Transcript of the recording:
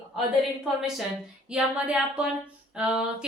Other information यामध्ये आपण.